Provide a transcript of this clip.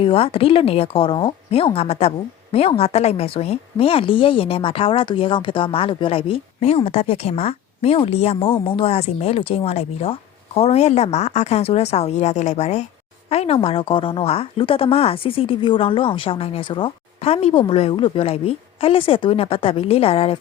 ကသတိလွတ်နေတဲ့ဂေါ်ဒွန်ကိုမင်းကိုငါမသတ်ဘူးမင်းကိုငါသတ်လိုက်မယ်ဆိုရင်မင်းကလီရဲ့ရင်ထဲမှာထာဝရသူရဲကောင်းဖြစ်သွားမှာလို့ပြောလိုက်ပြီးမင်းကိုမသတ်ပြတ်ခင်မှာမင်းကိုလီကမုန်းကိုမုန်းသွားရစေမယ်လို့ကြိမ်းဝါးလိုက်ပြီးတော့ဂေါ်ဒွန်ရဲ့လက်မှာအာခံဆိုတဲ့စာကိုရေးထားခဲ့လိုက်ပါတယ်။အဲ့ဒီနောက်မှာတော့ဂေါ်ဒွန်တို့ဟာလူသတ်သမားက CCTV ကိုတောင်လွတ်အောင်ရှောင်နိုင်တယ်ဆိုတော့ဖမ်းမိဖို့မလွယ်ဘူးလို့ပြောလိုက်ပြီးအဲလစ်ရဲ့သွေးနဲ့ပတ်သက်ပြီးလေ့လာရတဲ့